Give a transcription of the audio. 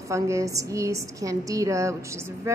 Fungus, yeast, candida, which is very